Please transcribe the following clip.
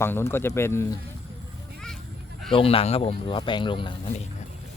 ฝั่งนู้นก็จะเป็น โรงหนังครับผมหรือว่าแปลงโรงหนังนั่นเองครับ